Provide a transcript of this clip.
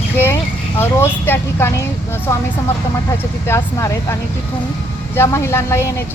हे रोज त्या ठिकाणी स्वामी समर्थ मठाच्या तिथे असणार आहेत आणि तिथून ज्या महिलांना येण्याची